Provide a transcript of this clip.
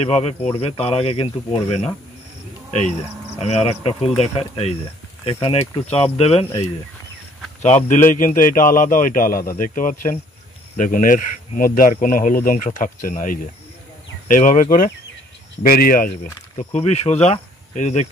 এইভাবে পড়বে, তার আগে কিন্তু পড়বে না। এই যে আমি আর একটা ফুল দেখাই, এই যে এখানে একটু চাপ দেবেন, এই যে চাপ দিলেই কিন্তু এটা আলাদা ওইটা আলাদা, দেখতে পাচ্ছেন? দেখুন এর মধ্যে আর কোনো হলুদ অংশ থাকছে না। এই যে এইভাবে করে বেরিয়ে আসবে। তো খুবই সোজা, এই যে দেখতে।